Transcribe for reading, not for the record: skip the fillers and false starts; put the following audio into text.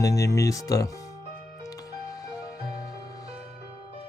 Міста.